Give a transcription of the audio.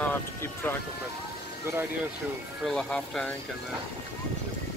I have to keep track of it. Good idea is to fill a half tank and then.